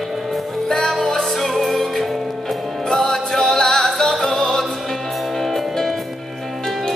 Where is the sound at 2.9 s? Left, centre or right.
Centre.